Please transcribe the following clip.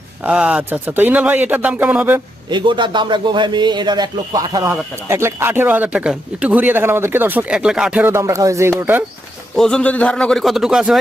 আচ্ছা আচ্ছা, তো ইনাল ভাই, এটার দাম কেমন হবে? এই গোটার দাম রাখবো ভাই আমি এটার 1,18,000 টাকা। 1,18,000 টাকা। একটু ঘুরিয়ে দেখান আমাদেরকে দর্শক, 1,18,000 দাম রাখা হয়েছে এই গরুটার। ওজন যদি ধারণা করি কতটুকু আছে ভাই?